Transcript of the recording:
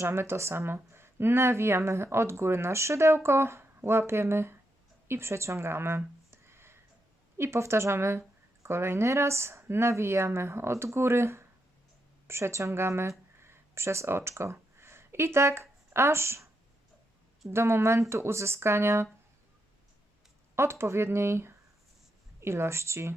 To samo. Nawijamy od góry na szydełko, łapiemy i przeciągamy. I powtarzamy kolejny raz. Nawijamy od góry, przeciągamy przez oczko. I tak aż do momentu uzyskania odpowiedniej ilości.